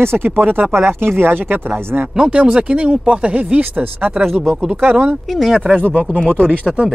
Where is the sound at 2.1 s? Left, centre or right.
Right.